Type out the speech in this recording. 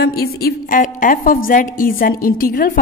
Is if f of z is an integral from